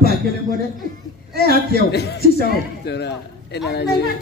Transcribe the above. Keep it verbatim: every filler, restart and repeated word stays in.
Ba kelen bɔ dɛ. E y'a kɛ o sisan o. E nana.